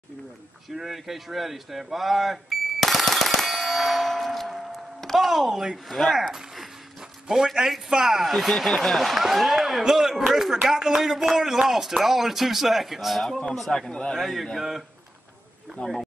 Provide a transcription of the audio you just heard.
Shooter ready. Shooter indicates ready. Stand by. Holy crap! 0.85. Yeah. Look, Christopher got the leaderboard and lost it all in 2 seconds. I'll come second to that. There you go. Number.